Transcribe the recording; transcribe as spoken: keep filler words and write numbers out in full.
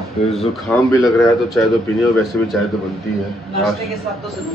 जुकाम भी लग रहा है तो चाय तो पीनी है, और वैसे भी चाय तो बनती है। नाश्ते के साथ तो।